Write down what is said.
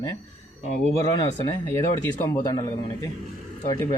ఊబర్లోనే వస్తున్నాయి. ఏదో ఒకటి తీసుకొని పోతుండాలి కదా మనకి. కాబట్టి.